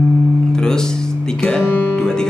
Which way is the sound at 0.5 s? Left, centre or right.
Centre.